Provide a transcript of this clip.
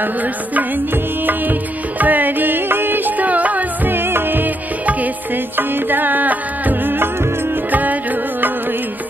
उसने फरिश्तों से कि सजदा तुम करो।